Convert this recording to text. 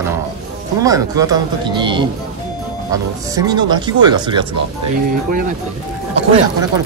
この前の桑田の時に、セミの鳴き声がするやつがあって。これじゃなくて。あ、これだ、これこれ。